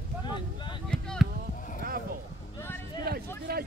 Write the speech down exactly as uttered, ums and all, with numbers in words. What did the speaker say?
Brawo! Zbierajcie, zbierajcie!